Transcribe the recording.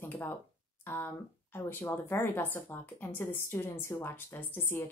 Think about. I wish you all the very best of luck, and to the students who watch this to see a